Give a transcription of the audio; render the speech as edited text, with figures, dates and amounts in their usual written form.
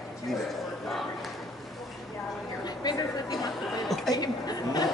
Leave it. Gregor says he wants to play this game.